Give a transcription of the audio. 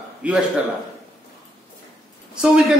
US dollar. So we can